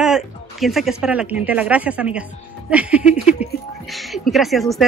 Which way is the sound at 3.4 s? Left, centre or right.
Left.